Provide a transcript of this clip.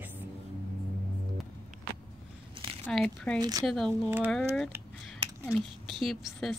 I pray to the Lord and He keeps this.